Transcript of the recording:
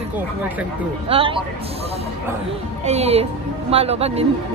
Ko hruai thleng tu. Ei ma lo ban min.